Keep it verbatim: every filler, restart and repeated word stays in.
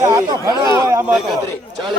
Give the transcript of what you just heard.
આ તો ઘણા હોય આમાં તો. એકત્રીસ, ચાલીસ.